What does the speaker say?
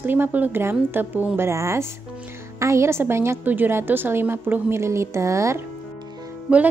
50 gram tepung beras, air sebanyak 750 ml. Boleh.